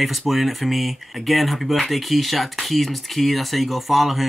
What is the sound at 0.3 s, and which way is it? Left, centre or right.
Speech, centre.